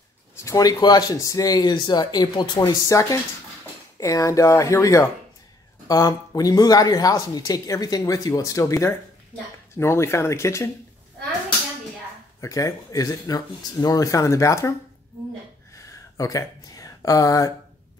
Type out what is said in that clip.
It's 20 questions. Today is April 22nd, and here we go. When you move out of your house and you take everything with you, will it still be there? No. It's normally found in the kitchen? It can be, yeah. Okay. Is it normally found in the bathroom? No. Okay.